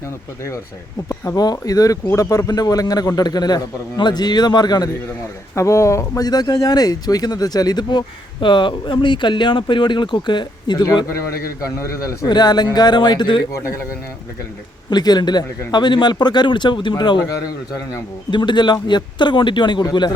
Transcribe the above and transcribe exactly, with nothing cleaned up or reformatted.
ഞാൻ മുപ്പത്തേഴ് വർഷമായി. അപ്പോൾ ഇതൊരു കൂടപ്പറപ്പിന്റെ പോലെ ഇങ്ങനെ കൊണ്ടെടുക്കണല്ലേ? നിങ്ങളെ ജീവിതമാർഗ്ഗമാണിത്. ജീവിതമാർഗം. അപ്പോൾ മജിദാക്ക, ഞാനേ ചോദിക്കുന്നത് വെച്ചാൽ ഇതിപ്പോൾ നമ്മൾ ഈ കല്യാണ പരിപാടികൾക്കൊക്കെ ഇതുപോലെ പരിപാടിക്ക് കണ്ണൂർ, തലശ്ശേരി, ഒരു അലങ്കാരമായിട്ട് ഇത് കോട്ടക്കലൊക്കെ തന്നെ വിളിക്കലുണ്ട്. വിളിക്കലുണ്ട് അല്ലേ? അപ്പോൾ ഇനി മലപ്പുറക്കാർ വിളിച്ചാൽ ബുദ്ധിമുട്ടാവോ? മലപ്പുറക്കാർ വിളിച്ചാലും ഞാൻ പോകും. ബുദ്ധിമുട്ടില്ലല്ലോ. എത്ര ക്വാണ്ടിറ്റി വേണമെങ്കിൽ കൊടുക്കൂലേ?